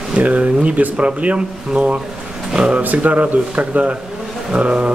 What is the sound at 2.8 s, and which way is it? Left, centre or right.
Speech, right.